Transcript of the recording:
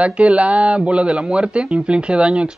Ya que la bola de la muerte inflige daño.